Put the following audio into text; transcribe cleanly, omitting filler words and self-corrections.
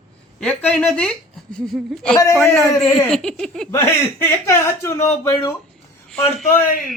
એકય નથી? એક પણ નથી. અરે ભાઈ, એકય સાચું ન પડ્યું, પણ તોય.